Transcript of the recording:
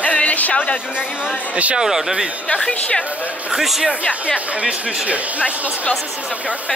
En we willen een shout-out doen naar iemand. Een shout-out naar wie? Naar Guusje. Guusje? Ja. En wie is Guusje? Meisje van onze klas, ze is ook heel erg fan.